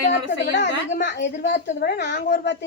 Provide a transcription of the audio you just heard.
விட அதிகமாக எதிர்பார்த்ததை விட நாங்கள் ஒரு 10.